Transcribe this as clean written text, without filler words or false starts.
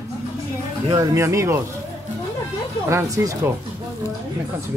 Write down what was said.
Io e il mio amico Francisco.